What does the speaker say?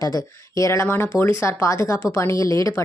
ஏராளமான போலீசார் பாதுகாப்பு பணியில் ஈடுபட்டனர்.